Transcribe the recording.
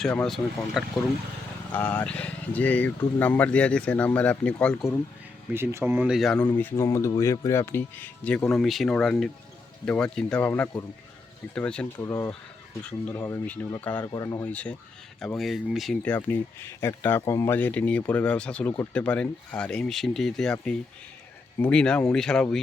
আমাদের সঙ্গে কন্ট্যাক্ট করুন। আর যে ইউটিউব নাম্বার দেওয়া আছে সেই নাম্বারে আপনি কল করুন, মেশিন সম্বন্ধে জানুন, মেশিন সম্বন্ধে বুঝে পড়ে আপনি যে কোনো মেশিন অর্ডার দেওয়ার চিন্তা ভাবনা করুন। দেখতে পাচ্ছেন পুরো খুব সুন্দরভাবে মেশিনগুলো কালার করানো হয়েছে এবং এই মেশিনটি আপনি একটা কম বাজেটে নিয়ে পরে ব্যবসা শুরু করতে পারেন। আর এই মেশিনটিতে আপনি মুড়ি না, মুড়ি ছাড়াও।